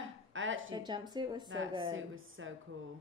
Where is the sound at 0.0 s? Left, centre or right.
Right.